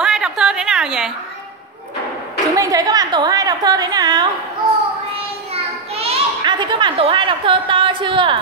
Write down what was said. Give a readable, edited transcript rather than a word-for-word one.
2 đọc thơ thế nào nhỉ? Chúng mình thấy các bạn tổ 2 đọc thơ thế nào? À, thế các bạn tổ 2 đọc thơ to chưa?